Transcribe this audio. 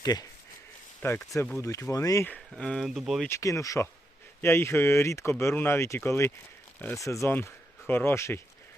Так, це будуть вони, дубовички, ну що, я їх рідко беру, навіть і коли сезон хороший.